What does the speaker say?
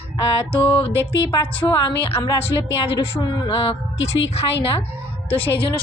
তো দেখতেই পাচ্ছ আমরা আসলে পেঁয়াজ রসুন কিছুই খাই না, তো সেই জন্য।